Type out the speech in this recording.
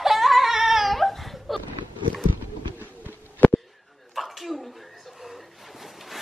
Fuck you.